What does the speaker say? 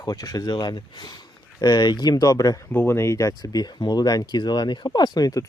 Хоче щось зелене. Їм добре, бо вони їдять собі молоденький зелений хабас, ну він тут.